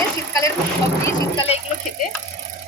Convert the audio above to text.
শীতকালের সবজি, শীতকালে এগুলো খেতে।